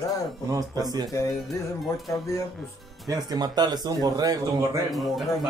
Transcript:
No, cuando te dicen voy tal día, pues tienes que matarles un borrego. Un borrego.